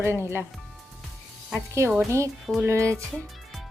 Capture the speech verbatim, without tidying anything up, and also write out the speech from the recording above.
করে নিলাম। আজকে অনেক ফুল রয়েছে।